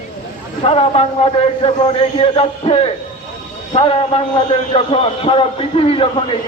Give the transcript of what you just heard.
সারা বাংলাদেশ যখন এগিয়ে যাচ্ছে, সারা বাংলাদেশ যখন, সারা পৃথিবী যখন এগিয়ে।